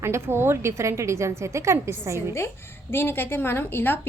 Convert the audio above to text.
అంటే 4 different designs అయితే కనిపిస్తాయి. దీనికైతే మనం ఇలా.